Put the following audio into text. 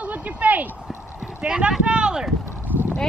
With your face. Stand up taller.